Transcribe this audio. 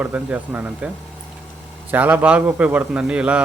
చేస్తున్నాను అంతే. చాలా బాగా ఉపయోగపడుతుందండి. ఇలా.